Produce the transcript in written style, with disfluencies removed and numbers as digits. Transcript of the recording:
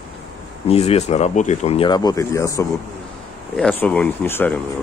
Неизвестно, работает он, не работает, я особо у них не шарю.